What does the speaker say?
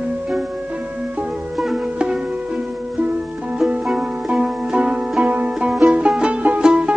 (no speech)